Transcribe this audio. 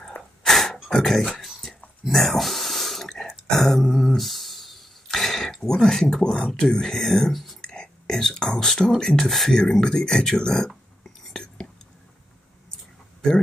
Okay, now, what I think what I'll do here is I'll start interfering with the edge of that.